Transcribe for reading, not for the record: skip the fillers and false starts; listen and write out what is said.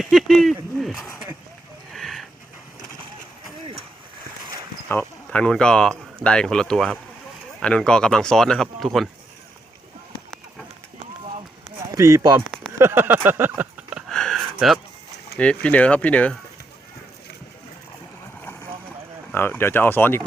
เอาทางนู้นก็ได้กันคนละตัวครับ อันนู้นก็กำลังซ้อนนะครับ ทุกคน พี่ปอม นะครับ นี่พี่เหนือครับพี่เหนือ เอาเดี๋ยวจะเอาซ้อนอีก